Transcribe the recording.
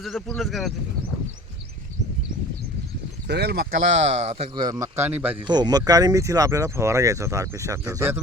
तर पूर्णच करा तुम्ही. सर, याला मक्काला आता मक्का आणि भाजी. हो, मका आणि मेथीला आपल्याला फवारा घ्यायचा होता RPS 76चा.